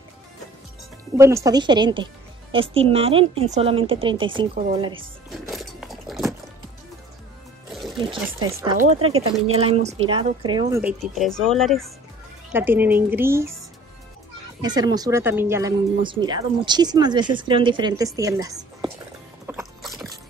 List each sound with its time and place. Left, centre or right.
1.1 s speech: centre
5.3 s music: centre
8.4 s speech: centre
8.7 s speech: right
10.8 s speech: centre
14.6 s speech: centre
19.4 s a sound: centre